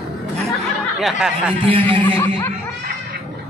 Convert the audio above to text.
Panitia kagek.